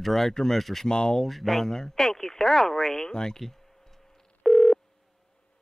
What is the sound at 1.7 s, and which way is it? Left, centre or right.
Speech, centre.